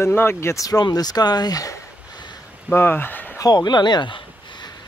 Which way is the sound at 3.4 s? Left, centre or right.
Left.